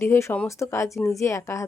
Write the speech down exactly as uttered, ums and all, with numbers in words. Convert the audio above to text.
হয়ে সমস্ত কাজ নিজে একা।